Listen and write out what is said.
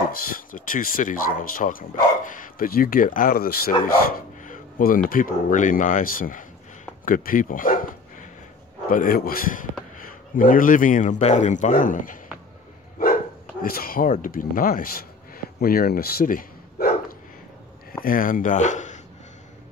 The two cities that I was talking about. But you get out of the cities, well, then the people were really nice and good people. But it was, when you're living in a bad environment, it's hard to be nice when you're in the city. And